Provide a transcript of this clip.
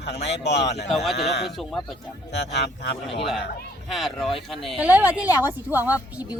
ข้างในบ่อน่ะ แต่ว่าจะเราเคยส่งมาประจำ จะทำ ให้ละ 500 คะแนน ก็เลยว่าที่แรกว่าสิทวงว่าพี่บิว